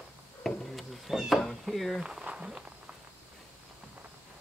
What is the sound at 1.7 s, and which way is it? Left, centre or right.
Speech, centre.